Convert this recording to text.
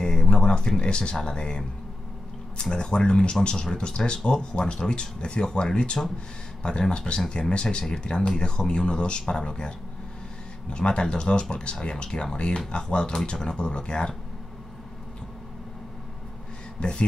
Una buena opción es esa, la de jugar el Luminous Bonzo sobre tus tres o jugar nuestro bicho. Decido jugar el bicho para tener más presencia en mesa y seguir tirando, y dejo mi 1-2 para bloquear. Nos mata el 2-2 porque sabíamos que iba a morir. Ha jugado otro bicho que no puedo bloquear. Decido